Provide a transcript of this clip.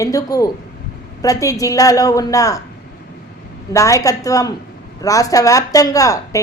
ఎందుకు ప్రతి జిల్లాలో ఉన్న నాయకత్వం రాష్ట్ర వ్యాప్తంగా?